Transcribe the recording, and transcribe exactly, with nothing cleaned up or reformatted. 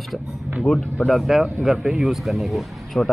Good product है घर पे यूज़ करने को। छोटा।